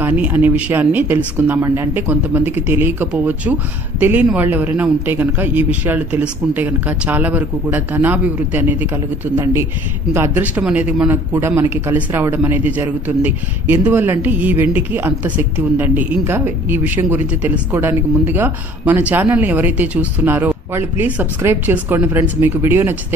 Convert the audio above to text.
కానీ అనే విషయాన్ని తెలుసుకుందామండి. అంటే కొంతమందికి తెలియకపోవచ్చు, తెలియని వాళ్ళు ఎవరైనా ఉంటే కనుక ఈ విషయాలు తెలుసుకుంటే కనుక చాలా వరకు కూడా ధనాభివృద్ధి అనేది కలుగుతుందండి. ఇంకా అదృష్టం అనేది మనకు కూడా మనకి కలిసి రావడం అనేది జరుగుతుంది. ఎందువల్లంటే ఈ వెండికి అంత శక్తి ఉందండి. ఇంకా ఈ విషయం గురించి తెలుసుకోవడానికి ముందుగా మన ఛానల్ని ఎవరైతే చూస్తున్నారో వాళ్ళు ప్లీజ్ సబ్స్క్రైబ్ చేసుకోండి ఫ్రెండ్స్. మీకు వీడియో నచ్చితే.